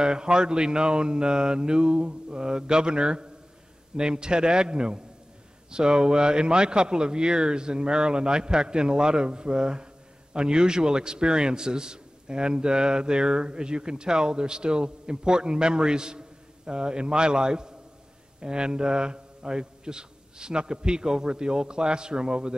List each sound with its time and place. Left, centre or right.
0.0 s a man's voice: right
2.0 s mantra: right
3.9 s a man's voice: right